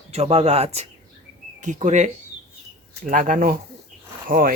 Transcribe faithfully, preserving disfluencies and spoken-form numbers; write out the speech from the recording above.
জবা গাছ কি করে লাগানো হয়।